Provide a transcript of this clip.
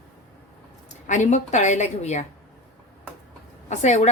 आणि मग तळायला घेऊया. असा एवढा.